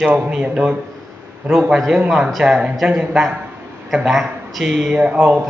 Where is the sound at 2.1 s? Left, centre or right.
Centre.